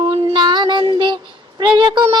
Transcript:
ఉన్నానంది. ప్రజకు.